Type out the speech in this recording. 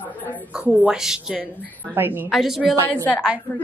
Question. Bite me. I just realized that I forgot.